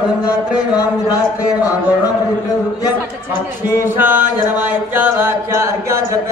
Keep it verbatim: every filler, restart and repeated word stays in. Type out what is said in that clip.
దాత్రే నమః విధాత్రే నమః. పక్షేశాయ నమః ఇత్యావాక్య అర్ఘ్యాద్రవ్య.